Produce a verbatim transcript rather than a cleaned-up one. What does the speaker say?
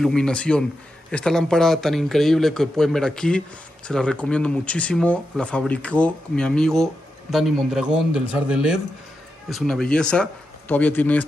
Iluminación. Esta lámpara tan increíble que pueden ver aquí, se la recomiendo muchísimo. La fabricó mi amigo Dani Mondragón del Zar de L E D. Es una belleza. Todavía tiene